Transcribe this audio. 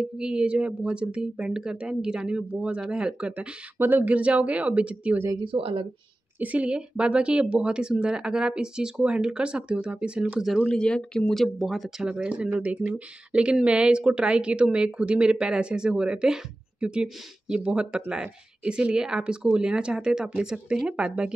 क्योंकि ये जो है बहुत जल्दी बेंड करता है एंड गिराने में बहुत ज़्यादा हेल्प करता है, मतलब गिर जाओगे और बेइज्जती हो जाएगी सो अलग। इसीलिए बाद बाकी ये बहुत ही सुंदर है। अगर आप इस चीज़ को हैंडल कर सकते हो तो आप इस सैंडल को ज़रूर लीजिएगा, क्योंकि मुझे बहुत अच्छा लग रहा है सैंडल देखने में। लेकिन मैं इसको ट्राई की तो मैं खुद ही मेरे पैर ऐसे ऐसे हो रहे थे क्योंकि ये बहुत पतला है। इसीलिए आप इसको लेना चाहते हैं तो आप ले सकते हैं। बाद बाकी।